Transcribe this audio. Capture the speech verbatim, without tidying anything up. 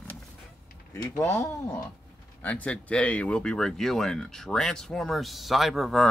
People, and today we'll be reviewing Transformers Cyberverse.